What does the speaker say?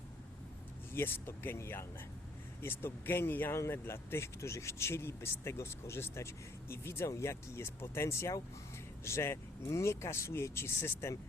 Jest to genialne. Jest to genialne dla tych, którzy chcieliby z tego skorzystać i widzą, jaki jest potencjał, że nie kasuje ci system.